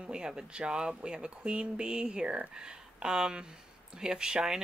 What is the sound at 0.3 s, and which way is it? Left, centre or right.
Speech, centre.